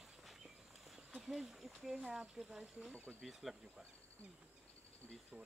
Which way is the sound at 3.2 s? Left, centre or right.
Centre.